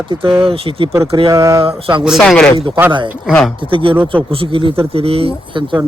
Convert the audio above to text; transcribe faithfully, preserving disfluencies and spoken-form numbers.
तिथं शेती प्रक्रिया सांगोला सांगोला. एक दुकान आहे, हा. तिथे गेलो, चौकशी केली तर त्यांनी ह्यांचं.